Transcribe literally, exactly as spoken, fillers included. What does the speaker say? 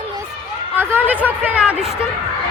Az önce çok fena düştüm.